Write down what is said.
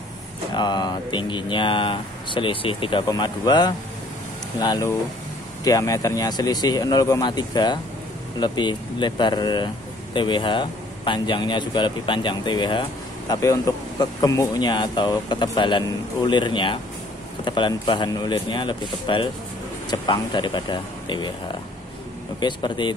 Tingginya selisih 3,2, lalu diameternya selisih 0,3, lebih lebar TWH, panjangnya juga lebih panjang TWH. Tapi untuk kegemuknya atau ketebalan ulirnya, ketebalan bahan ulirnya lebih tebal Jepang daripada TWH. Oke, seperti